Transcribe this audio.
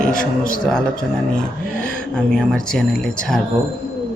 এই সমস্ত আলোচনা নিয়ে আমি আমার চ্যানেলে ছাড়ব।